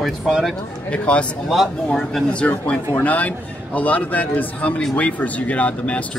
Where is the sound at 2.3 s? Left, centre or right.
Centre.